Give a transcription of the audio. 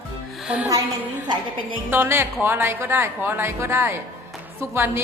คนไทยเนี่ยนิสัยจะเป็นอย่างนี้ ตอนแรกขออะไรก็ได้ ขออะไรก็ได้ ทุกวันนี้